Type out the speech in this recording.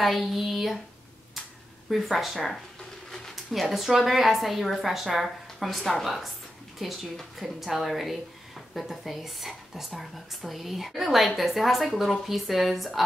Acai Refresher. Yeah, the strawberry acai refresher from Starbucks, in case you couldn't tell already with the face, the Starbucks lady. I really like this. It has like little pieces